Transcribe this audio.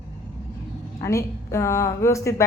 आणि व्यवस्थित.